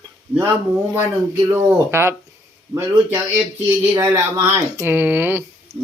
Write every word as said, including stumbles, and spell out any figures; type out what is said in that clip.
เนื้อหมูมาหนึ่งกิโล ครับ ไม่รู้จัก FC ที่ไหนแหละเอามาให้ อืม